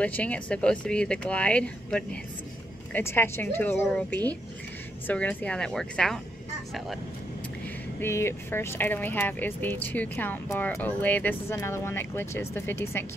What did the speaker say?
Glitching. It's supposed to be the Glide, but it's attaching to a Oral-B. So we're gonna see how that works out. So the first item we have is the 2-count bar Olay. This is another one that glitches, the 50-cent.